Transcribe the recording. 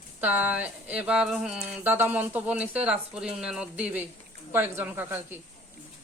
তা এবার দাদা মন্তব্য নিছে রাজপুর ইউনিয়নত দিবে কয়েকজন কাকা কি।